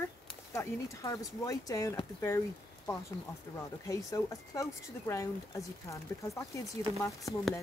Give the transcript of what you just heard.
That you need to harvest right down at the very bottom of the rod, okay? So as close to the ground as you can, because that gives you the maximum length.